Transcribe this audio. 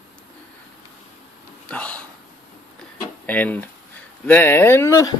And then